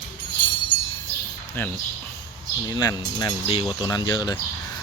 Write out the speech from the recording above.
แน่น ตัวนี้แน่นแน่นดีกว่าตัวนั้นเยอะเลย